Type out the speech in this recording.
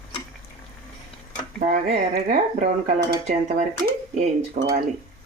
బాగా ఎర్రగా brown colour వచ్చేంత వరకు వేయించుకోవాలి.